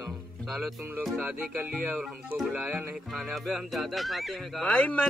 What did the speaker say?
सालो तुम लोग शादी कर लिया और हमको बुलाया नहीं खाने। अबे हम ज्यादा खाते हैं भाई। मैं।